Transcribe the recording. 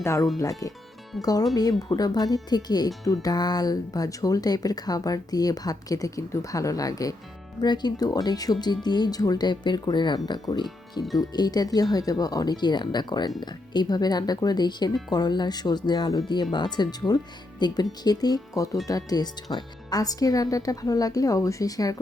দারুণ লাগে। গরমে ভুনা ভাতের থেকে একটু ডাল বা ঝোল টাইপের খাবার দিয়ে ভাত খেতে কিন্তু ভালো লাগে। আমরা কিন্তু অনেক সবজি দিয়েই ঝোল টাইপের করে রান্না করি, কিন্তু এইটা দিয়ে হয়তো বা অনেকেই রান্না করেন না। এইভাবে রান্না করে দেখেন করলার সজনে আলু দিয়ে মাছের ঝোল, দেখবেন খেতে কতটা টেস্ট হয়। আজকের রান্নাটা ভালো লাগলে অবশ্যই শেয়ার।